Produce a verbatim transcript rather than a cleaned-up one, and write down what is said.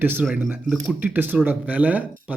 Tester வாங்கிட்டு வந்தேன். இந்த குட்டி டெஸ்டரோட விலை.